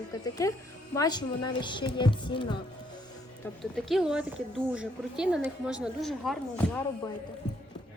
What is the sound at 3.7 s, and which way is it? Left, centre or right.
A woman's voice, centre.